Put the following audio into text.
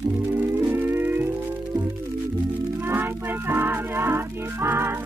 Ma in quest'aria di